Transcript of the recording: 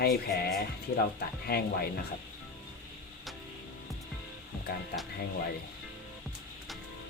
ให้แผลที่เราตัดแห้งไวนะครับ ทำการตัดแห้งไว